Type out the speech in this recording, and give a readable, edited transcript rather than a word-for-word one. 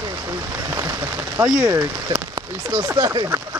Are you? Are you still staying?